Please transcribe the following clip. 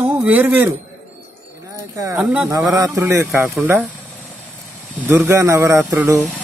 వేరువేరు. వినాయక నవరాత్రులే కాకుండా దుర్గా నవరాత్రులు,